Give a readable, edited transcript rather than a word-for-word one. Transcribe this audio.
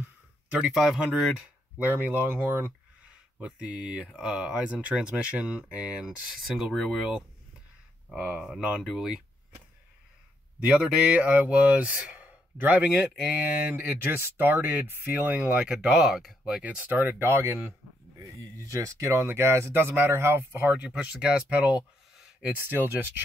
3500 Laramie Longhorn with the Aisin transmission and single rear wheel, non-dually. The other day I was driving it and it just started feeling like a dog. Like it started dogging. You just get on the gas. It doesn't matter how hard you push the gas pedal, it's still just